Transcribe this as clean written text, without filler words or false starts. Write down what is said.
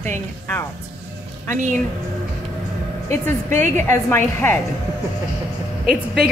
Thing out. I mean, it's as big as my head. It's bigger.